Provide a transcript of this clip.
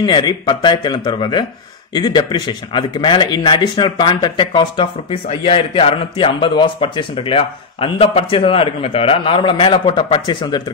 10,760, இது டெப்ரிசியேஷன். அதுக்கு மேல in additional plant at cost of rupees 5650 was purchase இருக்கு இல்லையா, அந்த பர்ச்சேஸ் தான் எடுக்கணுமே தவிர நார்மலா மேல போட்ட பர்ச்சேஸ் வந்து.